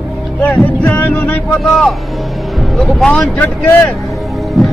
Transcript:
تے اتھے اینوں نہیں پتا۔ لقمان جھٹکے۔